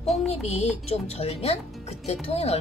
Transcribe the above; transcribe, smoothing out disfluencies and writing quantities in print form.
뽕잎이 좀 절면 그때 통에 넣을.